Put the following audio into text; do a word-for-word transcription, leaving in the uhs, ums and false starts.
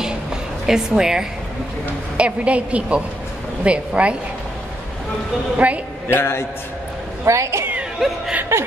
It's where everyday people live, right? Right? Yeah, right. Right?